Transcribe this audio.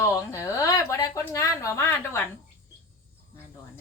องเอ้ยบ่ได้คนงานว่ามาด่วน มาด่วน